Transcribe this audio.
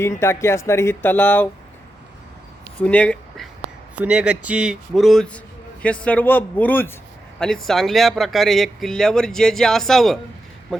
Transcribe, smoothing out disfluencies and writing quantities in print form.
तीन टाके असणारी ही तलाव, चुनेगच्ची बुरुज, हे सर्व बुरुज आणि चांगल्या प्रकारे हे किल्ल्यावर जे जे असावं मग.